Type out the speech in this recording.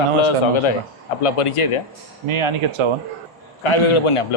आपलं स्वागत आहे. आपला परिचय द्या. मी अनिकेत चव्हाण. काय वेगळं पण आहे आपल्या?